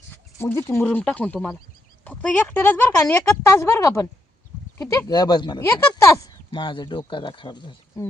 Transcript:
मग देते मुरुम टाकून तुम्हाला, फक्त एकट्यालाच बरं का, आणि एकच तास बरं का, पण किती? ग बस मला. एकच तास. माझं डोकं आता खराब झालं.